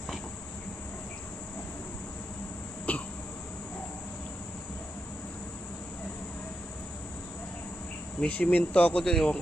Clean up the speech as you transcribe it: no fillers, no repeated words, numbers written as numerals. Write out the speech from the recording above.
May simento ako dyan, ewan.